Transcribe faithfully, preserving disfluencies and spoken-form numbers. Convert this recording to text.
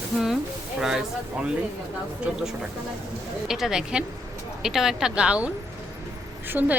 হুম। Price only চোদ্দোশো টাকা। এটা দেখেন, এটাও একটা গাউন, সুন্দর।